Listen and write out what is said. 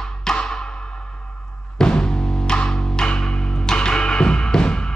(no speech)